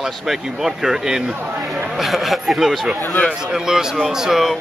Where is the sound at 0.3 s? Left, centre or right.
Centre.